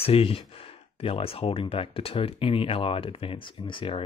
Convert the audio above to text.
See the Allies holding back deterred any Allied advance in this area.